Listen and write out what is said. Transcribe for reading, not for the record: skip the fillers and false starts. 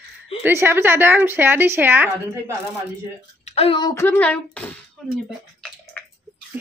दैसायाबो जादों आं फिसाया दैसाया। जादोंथाय बालामालिसो। आयौ उख्लोबनानै होनबाय।